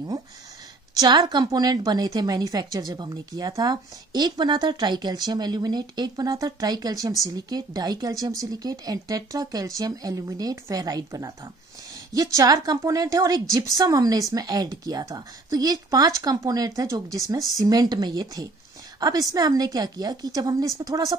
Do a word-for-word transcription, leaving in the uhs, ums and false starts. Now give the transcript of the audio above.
हूं। चार कंपोनेंट बने थे मैन्युफैक्चर जब हमने किया था। एक बना था try calcium aluminate, एक बना था tri calcium silicate, di calcium silicate and tetra calcium aluminate ferrite बना था। ये चार कंपोनेंट है और एक जिप्सम हमने इसमें ऐड किया था। तो ये पांच कंपोनेंट थे जो जिसमें सीमेंट में ये थे। अब इसमें हमने क्या किया कि जब हमने इसमें थोड़ा सा